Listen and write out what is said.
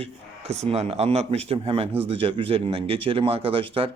Kısımlarını anlatmıştım. Hemen hızlıca üzerinden geçelim arkadaşlar.